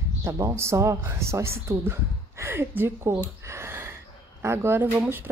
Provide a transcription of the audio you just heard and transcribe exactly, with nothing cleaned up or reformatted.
Tá bom? Só, só isso tudo de cor. Agora vamos pra